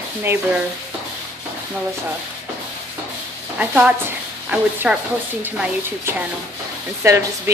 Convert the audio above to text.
Neighbor Melissa. I thought I would start posting to my YouTube channel instead of just being.